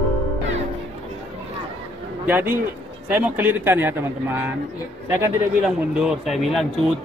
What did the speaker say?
Jadi saya mau clearkan ya teman-teman. Saya kan tidak bilang mundur, saya bilang cuti.